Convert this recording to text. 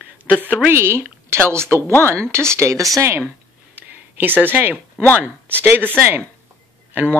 The 3 tells the 1 to stay the same. He says, hey, 1, stay the same. And 1